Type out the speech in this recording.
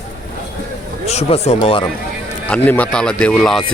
శుభ సోమవారం. అన్ని మతాల దేవుళ్ళ.